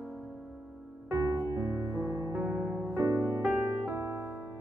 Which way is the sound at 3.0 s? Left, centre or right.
Right.